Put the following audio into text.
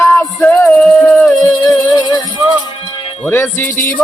আছে। ওরে সিটি।